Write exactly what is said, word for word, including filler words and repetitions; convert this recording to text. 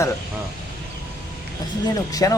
అసలు నేను ఒక క్షణం.